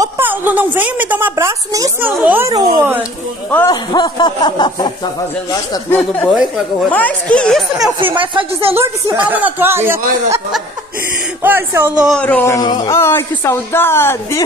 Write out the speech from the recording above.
Ô, Paulo, não veio me dar um abraço, nem seu louro. Você tá fazendo lá, você tá tomando banho, como é que eu vou? Mas que isso, meu filho, mas só dizer Lourdes se enrola na toalha. Oi, seu louro. Ai, que saudade.